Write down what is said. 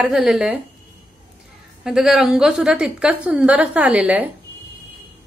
झालेलं आहे आणि त्याचा रंग सुद्धा तितकाच सुंदर असा आलेला आहे.